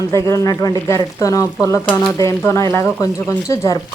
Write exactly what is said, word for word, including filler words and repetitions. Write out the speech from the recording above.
దగ్గర ఉన్నటువంటి గరిటతోనో పుల్లతోనో దేనితోనో ఇలాగ కొంచెం కొంచెం జరుపుకో.